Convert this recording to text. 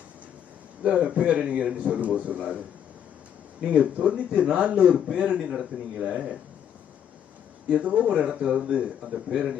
இந்த பேரணி சொல்லும்போது சொன்னாரு, நீங்க 94ல ஒரு பேரணி நடத்துனீங்களே, ஏதோ ஒரு இடத்துல இருந்து அந்த பேரணி.